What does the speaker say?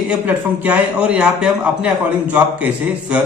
ये प्लेटफॉर्म क्या है और यहाँ पे हम अपने अकॉर्डिंग जॉब कैसे सर्च।